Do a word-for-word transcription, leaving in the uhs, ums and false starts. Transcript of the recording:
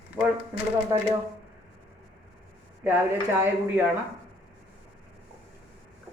അപ്പോൾ നിങ്ങൾ കണ്ടല്ലോ, രാവിലെ ചായ കുടിയാണ്.